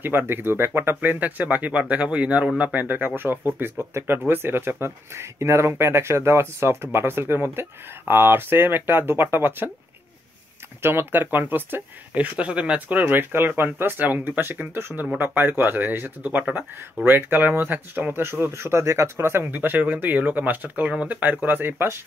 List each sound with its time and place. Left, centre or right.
0.0 s speech: right
10.8 s speech: right